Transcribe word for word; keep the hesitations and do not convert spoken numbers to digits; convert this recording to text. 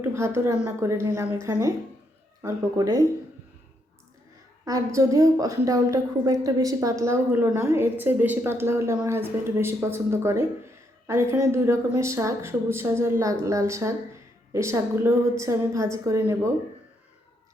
একটু ভাতও রান্না করে নিলাম এখানে অল্প করে। আর যদিও ডাউলটা খুব একটা বেশি পাতলাও হলো না, এর চেয়ে বেশি পাতলা হলে আমার হাজব্যান্ড বেশি পছন্দ করে। আর এখানে দুই রকমের শাক, সবুজ শাক আর লাল শাক, এই শাকগুলোও হচ্ছে আমি ভাজি করে নেব।